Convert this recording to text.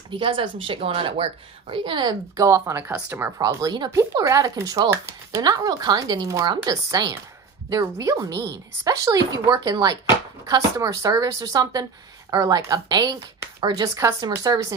If you guys have some shit going on at work, or you're going to go off on a customer probably. You know, people are out of control. They're not real kind anymore. I'm just saying. They're real mean, especially if you work in like customer service or something, or like a bank, or just customer service.